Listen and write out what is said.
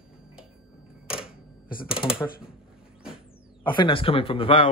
Is it the compression? I think that's coming from the valve.